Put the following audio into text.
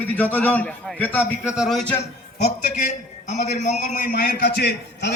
যতজন ক্রেতা বিক্রেতা রয়েছেন প্রত্যেকে আমাদের মঙ্গলময়ী মায়ের কাছে তাদের।